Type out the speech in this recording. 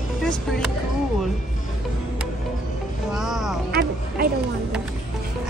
It is pretty cool. Wow. I don't want this.